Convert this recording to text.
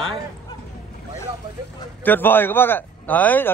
Tuyệt vời các bác ạ. Đấy.